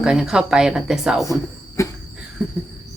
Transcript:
ก็ให้เข้าไปละแต่เช้าพุ่น